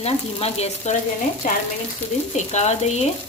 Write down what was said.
ધીમા ગેસ પર જ એને 4 મિનિટ સુધી શેકાવા દઈએ.